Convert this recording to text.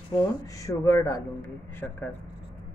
Spoon sugar डालूंगी, शक्कर।